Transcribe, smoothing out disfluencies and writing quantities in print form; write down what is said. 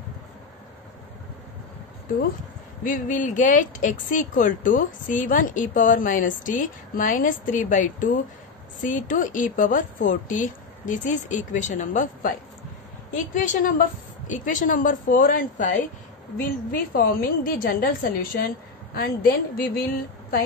2, we will get x equal to c1 e power minus t minus 3 by 2 c2 e power 4t. This is equation number 5. Equation number 4 and 5 will be forming the general solution, and then we will find.